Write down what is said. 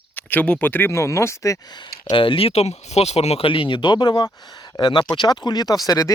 Чому потрібно вносити літом фосфорно-калійні добрива на початку літа, в середині.